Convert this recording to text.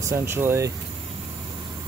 Essentially.